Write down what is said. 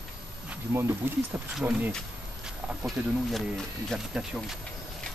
Du monde bouddhiste, puisqu'on est à côté de nous, il y a les habitations.